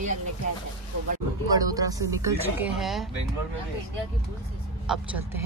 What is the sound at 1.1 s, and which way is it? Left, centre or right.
Speech, centre.